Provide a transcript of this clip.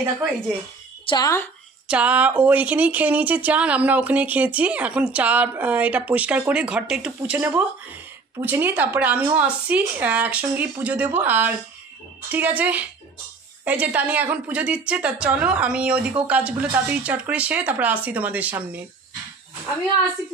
দেখো এই যে চা চা ও এখানেই খেয়ে নিয়েছে চা, আর আমরা ওখানে খেয়েছি। এখন চা এটা পরিষ্কার করে ঘরটা একটু পুছে নেবো, পুছে নিয়ে তারপরে আমিও আসছি, একসঙ্গেই পুজো দেবো। আর ঠিক আছে, এই যে তানি এখন পুজো দিচ্ছে, তা চলো আমি ওদিকেও কাজগুলো তাড়াতাড়ি চট করে সেরে তারপরে আসছি তোমাদের সামনে। আমিও আসছি।